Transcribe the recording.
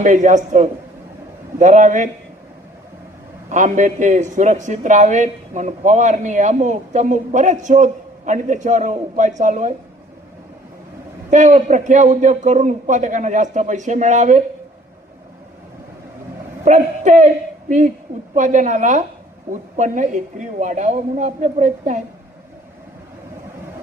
आंबे जास्त धरावेत, आंबे ते सुरक्षित राहावेत म्हणून फवारणी, अमुक तमुक बरेच शोध आणि त्याच्यावर उपाय चालू आहे. त्यावर प्रक्रिया उद्योग करून उत्पादकांना जास्त पैसे मिळावेत. प्रत्येक पीक उत्पादनाला उत्पन्न एकरी वाढावं म्हणून आपले प्रयत्न आहेत.